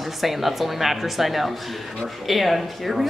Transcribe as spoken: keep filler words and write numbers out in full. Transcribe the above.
Just saying, that's the only mattress I know. And here we